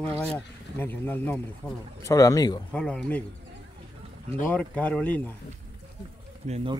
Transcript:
Me vaya a mencionar el nombre, solo. Solo amigo. Solo amigo. North Carolina. De North.